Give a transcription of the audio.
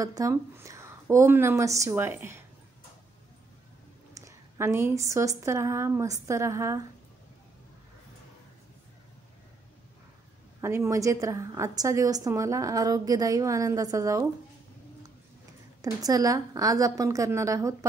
प्रथम ओम नमः शिवाय आणि स्वस्थ रहा, मस्त रहा आणि मजेत राहा. आजचा दिवस तुम्हाला आरोग्यदायी व आनंदाचा जावो. तर चला, आज आपण करणार आहोत.